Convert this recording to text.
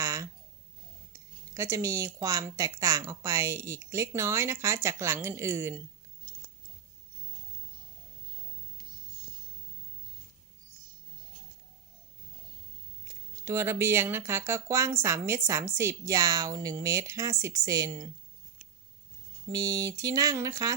ก็จะมีความแตกต่างออกไปอีกเล็กน้อยนะคะ จากหลังอื่นๆ ตัวระเบียงนะคะก็กว้าง3เมตร30 ยาว1เมตร50เซน มีที่นั่งนะคะ